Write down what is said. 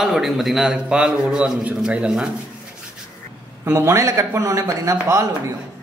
பால் ஒடியும் பார்த்தீங்கன்னா, அதுக்கு பால் ஒழுவ ஆரம்பிச்சிடும் கையிலலாம். நம்ம முனையில் கட் பண்ணோடனே பார்த்தீங்கன்னா பால் ஒடியும்.